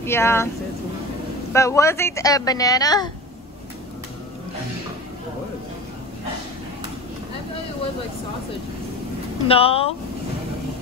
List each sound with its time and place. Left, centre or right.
0.0 s a woman's voice: centre
1.5 s a woman's voice: centre
9.5 s speech: centre